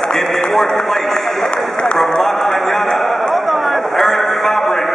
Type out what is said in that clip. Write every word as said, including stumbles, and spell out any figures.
In fourth place, from La Cañada, Eric Fabre.